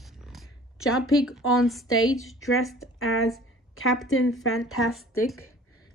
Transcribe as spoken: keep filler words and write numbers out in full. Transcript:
Jumping on stage dressed as Captain Fantastic.